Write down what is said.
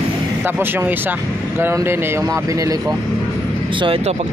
Tapos yung isa, ganoon din eh, yung mga binili ko. So ito, pag